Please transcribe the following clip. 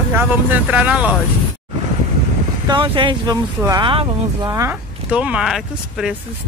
Já vamos entrar na loja. Então, gente, vamos lá, vamos lá. Tomara que os preços